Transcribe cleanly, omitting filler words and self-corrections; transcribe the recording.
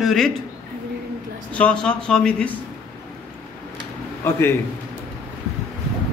You read? I read in class. Show me this. Okay.